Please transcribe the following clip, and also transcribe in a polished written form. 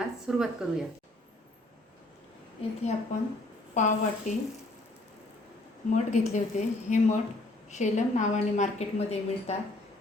सुरुवात करूया. येथे आपण पाव वाटी मठ घेतले होते. हे मठ शेलम नावाने मार्केटमध्ये मिळतात.